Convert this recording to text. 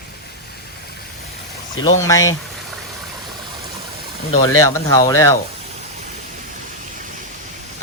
สิลงใหม่ มันโดนแล้ว มันเฒ่าแล้ว